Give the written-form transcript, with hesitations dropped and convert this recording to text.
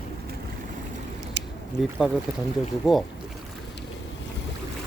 밑밥 이렇게 던져주고.